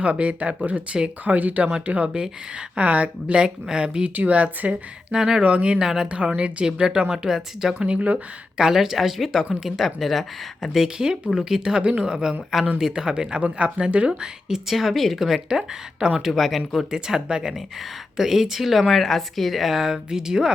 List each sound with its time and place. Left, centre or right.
0.0 s speech: right
3.3 s speech: right
4.1 s speech: right
5.1 s speech: centre
5.4 s speech: right
5.8 s a woman's voice: centre
10.7 s speech: centre
11.8 s speech: right
14.7 s a woman's voice: centre
15.4 s speech: centre
16.3 s a woman's voice: centre
17.2 s speech: right
18.2 s a woman's voice: centre